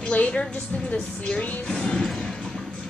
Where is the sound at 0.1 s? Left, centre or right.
Left.